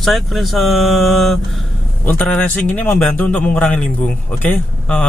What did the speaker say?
Saya Ultra Racing ini membantu untuk mengurangi limbung. Oke.